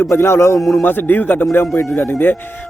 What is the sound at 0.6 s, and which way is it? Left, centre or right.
Speech, centre.